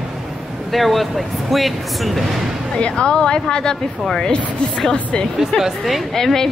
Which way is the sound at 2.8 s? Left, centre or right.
Left.